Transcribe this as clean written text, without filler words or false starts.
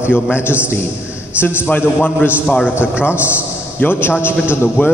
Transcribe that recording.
Your Majesty, since by the wondrous power of the cross, your judgment on the world.